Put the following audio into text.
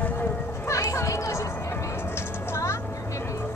English is hippie. Huh? You're hippie.